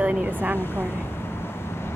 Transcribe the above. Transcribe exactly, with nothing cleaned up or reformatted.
Really need a sound recorder.